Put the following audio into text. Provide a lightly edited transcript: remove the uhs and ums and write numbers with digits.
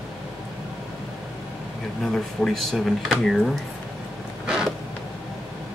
Got another 47 here.